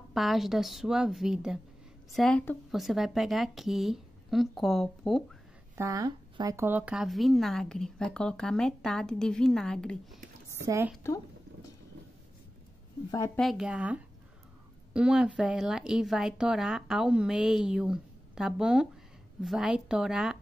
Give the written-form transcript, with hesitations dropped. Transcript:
Paz da sua vida, certo? Você vai pegar aqui um copo, tá? Vai colocar vinagre, vai colocar metade de vinagre, certo? Vai pegar uma vela e vai torar ao meio, tá bom? Vai torar.